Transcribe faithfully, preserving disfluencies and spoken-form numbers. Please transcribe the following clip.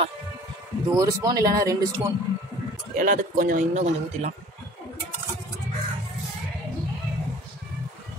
இது ஒரு ஸ்பூன் இல்லைன்னா ரெண்டு ஸ்பூன். எல்லாத்துக்கும் கொஞ்சம் இன்னும் கொஞ்சம் ஊற்றிடலாம்.